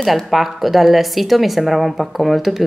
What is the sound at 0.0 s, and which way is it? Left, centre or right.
Speech, centre.